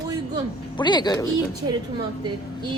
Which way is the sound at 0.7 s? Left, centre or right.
Centre.